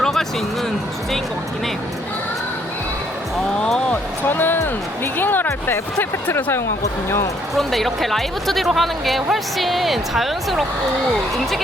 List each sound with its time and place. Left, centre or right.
0.0 s music: centre
3.6 s a sound: centre
4.3 s speech: left
7.5 s speech: centre